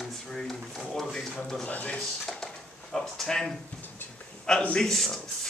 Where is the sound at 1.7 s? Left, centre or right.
Left.